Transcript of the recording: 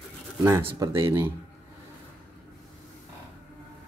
Nah, seperti ini.